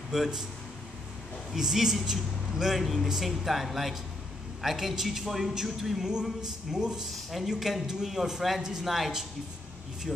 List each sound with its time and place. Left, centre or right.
0.1 s a man's voice: centre
1.5 s a man's voice: centre
2.8 s a man's voice: centre
10.1 s a man's voice: centre